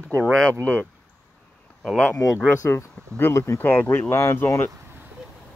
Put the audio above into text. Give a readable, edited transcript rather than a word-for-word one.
Typical RAV look. A lot more aggressive, good looking car, great lines on it.